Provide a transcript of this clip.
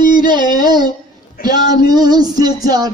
रे प्यार से।